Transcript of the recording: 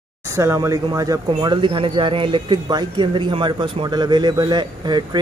अस्सलाम वालेकुम। आज आपको मॉडल दिखाने जा रहे हैं। इलेक्ट्रिक बाइक के अंदर ही हमारे पास मॉडल अवेलेबल है।